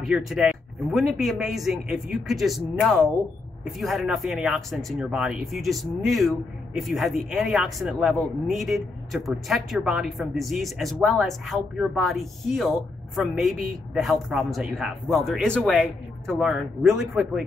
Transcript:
Here today. And wouldn't it be amazing if you could just know if you had enough antioxidants in your body, if you just knew if you had the antioxidant level needed to protect your body from disease, as well as help your body heal from maybe the health problems that you have? Well, there is a way to learn really quickly.